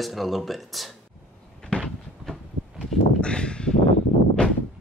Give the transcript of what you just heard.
In a little bit.